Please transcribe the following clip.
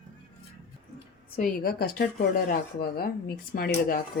So ಈಗ custard powder ಹಾಕುವಾಗ, mix ಮಾಡಿರೋದು ಹಾಕುವಾಗ.